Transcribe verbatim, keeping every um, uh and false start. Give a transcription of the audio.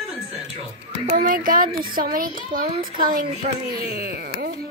Oh my god, there's so many clones coming from here.